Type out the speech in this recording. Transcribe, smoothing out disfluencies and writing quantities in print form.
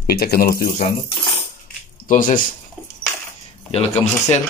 Ahorita que no lo estoy usando. Entonces, ya lo que vamos a hacer.